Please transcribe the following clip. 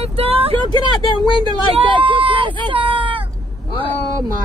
Girl, get out that window like that. You can't. Oh my.